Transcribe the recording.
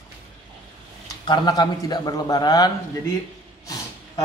Karena kami tidak berlebaran, jadi.